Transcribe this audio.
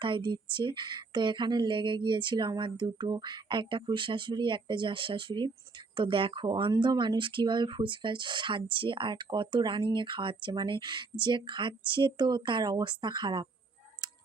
দিচ্ছে। তো এখানে লেগে গিয়েছিল আমার দুটো, একটা খুড়শাশুড়ি একটা জার শাশুড়ি। তো দেখো অন্ধ মানুষ কীভাবে ফুচকা সাজছে আর কত রানিংয়ে খাওয়াচ্ছে, মানে যে খাচ্ছে তো তার অবস্থা খারাপ।